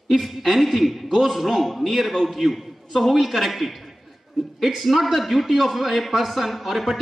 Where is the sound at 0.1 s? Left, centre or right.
Centre.